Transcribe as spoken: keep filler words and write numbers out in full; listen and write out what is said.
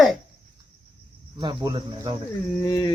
नाही, बोलत नाही, जाऊ दे.